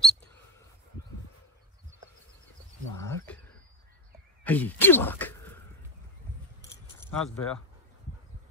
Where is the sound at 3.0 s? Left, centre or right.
Centre.